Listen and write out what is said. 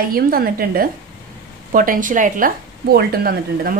ഐയും തന്നിട്ടുണ്ട്, പൊട്ടൻഷ്യൽ ആയിട്ടുള്ള വോൾട്ടും തന്നിട്ടുണ്ട്. നമ്മൾ.